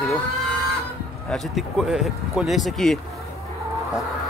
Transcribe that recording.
Entendeu? A gente tem que colher isso aqui, tá?